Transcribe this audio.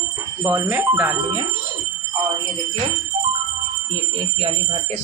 Bowl में डाल लिए। और ये देखिए, ये एक प्याली भर के।